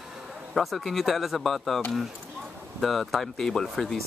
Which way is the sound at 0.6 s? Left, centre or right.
Centre.